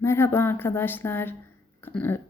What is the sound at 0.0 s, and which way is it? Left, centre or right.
A woman's voice, centre.